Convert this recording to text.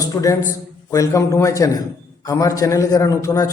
Students, welcome to my channel. আমার চ্যানেলে যারা নতুন আছো।